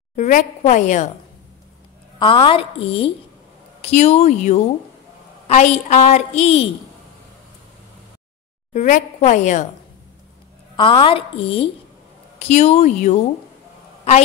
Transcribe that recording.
Require. R-E-Q-U-I-R-E. Require. R-E-Q-U-I-R-E.